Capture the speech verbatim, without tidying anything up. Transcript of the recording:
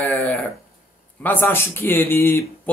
É, mas acho que ele